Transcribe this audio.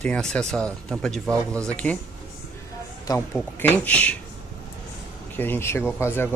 Tem acesso à tampa de válvulas aqui. Tá um pouco quente, que a gente chegou quase agora.